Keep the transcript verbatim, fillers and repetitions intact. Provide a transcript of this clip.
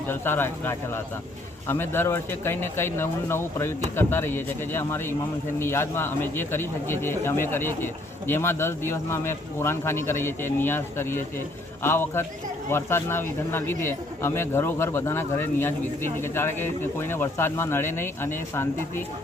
જલસા રા- રાખેલા હતા. અમે દર વર્ષે કંઈ ને કંઈ નવું નવું પ્રવૃત્તિ કરતા રહીએ છીએ કે જે અમારે ઇમામ હુસેનની યાદમાં અમે જે કરી શકીએ છીએ એ અમે કરીએ છીએ. જેમાં દસ દિવસમાં અમે કુરાનખાની કરીએ છીએ, નિયાઝ કરીએ છીએ. આ વખત વરસાદના વિઘ્નના લીધે અમે ઘરોઘર બધાના ઘરે નિયાઝ વિતરીએ છીએ કે ત્યારે કે કોઈને વરસાદમાં નડે નહીં અને શાંતિથી.